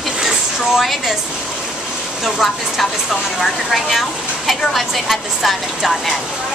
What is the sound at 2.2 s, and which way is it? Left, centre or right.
A woman's voice, centre.